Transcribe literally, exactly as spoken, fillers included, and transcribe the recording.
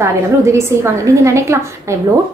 ஆவியானவர் உதவி செய்வாங்க. நீங்க நினைக்கலாம், நான் இவ்வளோ